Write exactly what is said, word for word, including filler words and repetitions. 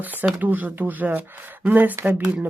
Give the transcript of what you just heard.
Все дуже-дуже нестабільно.